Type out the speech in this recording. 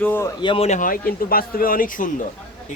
ইয়ে মনে হয়, কিন্তু বাস্তবে অনেক সুন্দর। ঠিক।